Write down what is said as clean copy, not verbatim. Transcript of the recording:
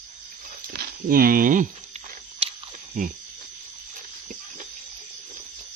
อืม